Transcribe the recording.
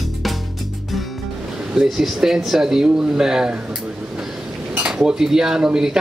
L'esistenza di un quotidiano militante.